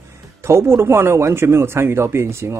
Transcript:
头部的话呢，完全没有参与到变形哦。